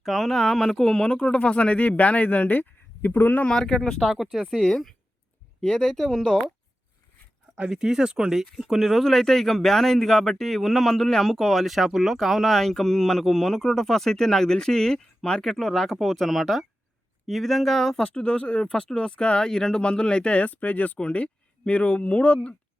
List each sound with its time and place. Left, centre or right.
0.0 s speech: centre
1.0 s speech: left
3.5 s speech: centre
4.3 s speech: centre
5.8 s speech: centre
7.7 s speech: centre
8.3 s speech: centre
9.0 s speech: centre
11.6 s speech: centre
15.4 s speech: centre
17.9 s speech: centre
18.2 s speech: left